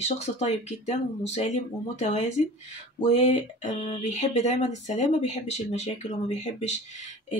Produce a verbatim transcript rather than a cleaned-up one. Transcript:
شخص طيب جدا ومسالم ومتوازن، وبيحب دايما السلام، ما بيحبش المشاكل وما بيحبش.